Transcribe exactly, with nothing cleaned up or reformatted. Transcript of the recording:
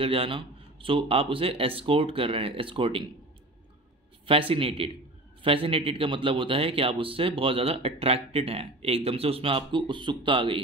जाना, सो आप उसे एस्कॉर्ट कर रहे हैं, escorting. Fascinated, fascinated का मतलब होता है कि आप उससे बहुत ज़्यादा अट्रैक्टेड हैं, एकदम से उसमें आपको उत्सुकता आ गई।